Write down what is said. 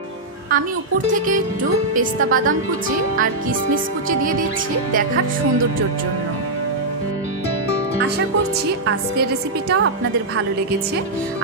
আমি উপর থেকে একটু পেস্তা বাদাম কুচি আর কিশমিশ কুচি দিয়ে দিচ্ছি দেখার সৌন্দর্যের জন্য। আশা করছি আজকের রেসিপিটাও আপনাদের ভালো লেগেছে।